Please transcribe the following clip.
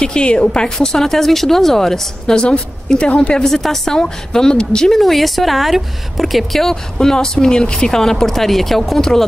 Que o parque funciona até as 22 horas. Nós vamos interromper a visitação, vamos diminuir esse horário. Por quê? Porque o nosso menino que fica lá na portaria, que é o controlador